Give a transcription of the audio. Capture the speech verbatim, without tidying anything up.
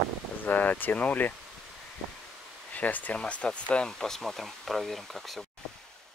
Затянули. Сейчас термостат ставим, посмотрим, проверим, как все.